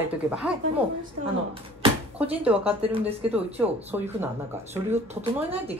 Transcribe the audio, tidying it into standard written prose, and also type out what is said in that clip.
いとけば、はい、もう個人って分かってるんですけど、一応そういうふうななんか書類を整えないといけ